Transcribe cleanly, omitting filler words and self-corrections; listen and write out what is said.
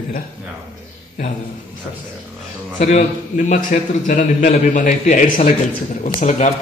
ಇದ್ದೀರಾ? ಯಾವುದು ಸರ್, ಇವಾಗ ನಿಮ್ಮ ಕ್ಷೇತ್ರದ ಜನ ನಿಮ್ಮ ಮೇಲೆ ಅಭಿಮಾನ ಇಟ್ಟು 2 ಸಲ ಗೆಲ್ಸಿದ್ದಾರೆ, ಒಂದ್ಸಲ ಗ್ರಾಮ.